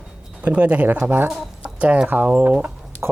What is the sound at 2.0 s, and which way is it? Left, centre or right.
Speech, right.